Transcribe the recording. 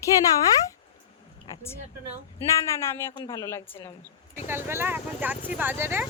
খেয়ে নাও। হ্যাঁ আচ্ছা, না না না, আমি এখন ভালো লাগছে না আমার। বিকালবেলা এখন যাচ্ছি বাজারে।